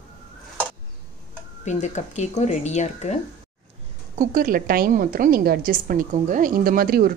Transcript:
இப்போ இந்த கப் கேக்கும் ரெடியாக இருக்குது. குக்கரில் டைம் மாத்திரம் நீங்கள் அட்ஜஸ்ட் பண்ணிக்கோங்க. இந்த மாதிரி ஒரு